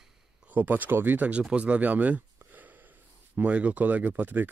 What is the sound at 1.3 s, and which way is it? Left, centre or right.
Speech, right.